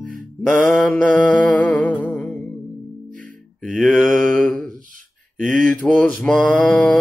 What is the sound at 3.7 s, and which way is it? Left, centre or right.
Mantra, centre.